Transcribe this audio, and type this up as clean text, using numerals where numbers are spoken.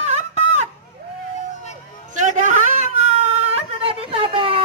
4. Sudah hangus, sudah disobek.